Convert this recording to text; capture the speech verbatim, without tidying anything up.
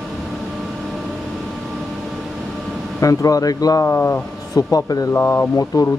Pentru a regla supapele la motorul.